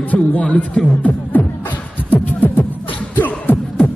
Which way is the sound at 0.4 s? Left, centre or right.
Left.